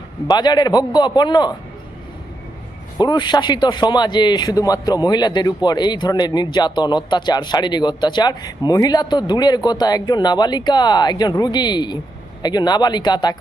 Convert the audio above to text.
বাজারের ভোগ্য পণ্য। পুরুষ শাসিত সমাজে শুধুমাত্র মহিলাদের উপর এই ধরনের নির্যাতন, অত্যাচার, শারীরিক অত্যাচার। মহিলা তো দূরের কথা, একজন নাবালিকা, একজন রুগী, একজন নাবালিকা, তাকে।